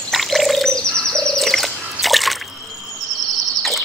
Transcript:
(no speech)